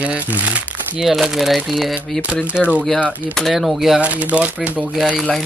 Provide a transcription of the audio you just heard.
है, ये अलग वैरायटी है। ये प्रिंटेड हो गया, ये प्लेन हो गया, ये डॉट प्रिंट हो गया, ये लाइन।